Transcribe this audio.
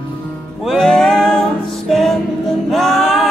We'll spend the night.